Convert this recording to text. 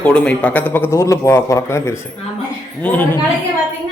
கொடுமை, பக்கத்து பக்கத்து ஊரில் பிறக்கதான் பெருசு. ஆமா, ஒரு கலைக்கு பார்த்தீங்கன்னா.